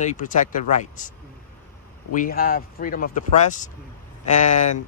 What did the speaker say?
Protected rights. We have freedom of the press, and